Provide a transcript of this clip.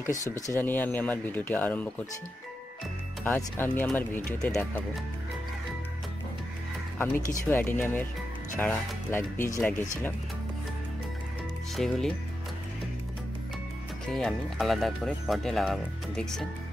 শুভেচ্ছা জানিয়ে আমি আমার ভিডিওটি আরম্ভ করছি। আজ আমি আমার ভিডিওতে দেখাবো আমি কিছু অ্যাডেনিয়ামের চারা বীজ লাগিয়েছিলাম, সেগুলিকে আমি আলাদা করে পটে লাগাবো। দেখছেন?